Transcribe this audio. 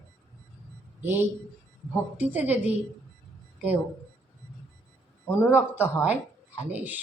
এই ভক্তিতে যদি কেউ অনুরক্ত হয়, তাহলে।